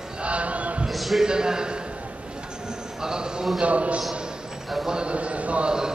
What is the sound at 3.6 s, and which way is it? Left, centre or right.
A man's voice, right.